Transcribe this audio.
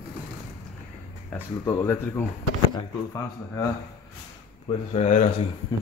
Así todo eléctrico. Aquí los fans, la fregada. Pues fregadera así.